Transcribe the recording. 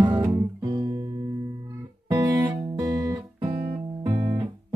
(no speech)